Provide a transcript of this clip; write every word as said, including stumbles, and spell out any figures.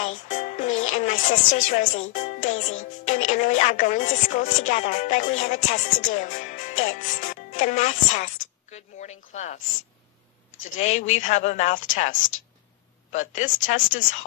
Me and my sisters Rosie, Daisy, and Emily are going to school together, but we have a test to do. It's the math test. Good morning, class. Today we have a math test. But this test is hard.